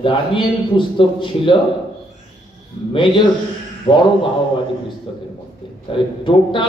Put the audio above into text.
Danijel পুস্তক ছিল major বড় ভাববাদী পুস্তকের মধ্যে। তাহলে টোটাল।